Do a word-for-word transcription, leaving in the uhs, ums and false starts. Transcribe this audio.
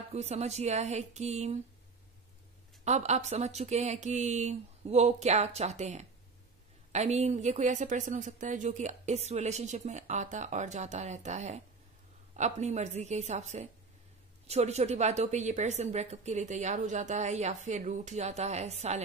को समझ लिया है कि अब आप समझ चुके हैं कि वो क्या चाहते हैं। आई I mean mean, ये कोई ऐसा पर्सन हो सकता है जो कि इस रिलेशनशिप में आता और जाता रहता है अपनी मर्जी के हिसाब से। छोटी छोटी बातों पे ये पर्सन ब्रेकअप के लिए तैयार हो जाता है या फिर रूठ जाता है, साइलेंट।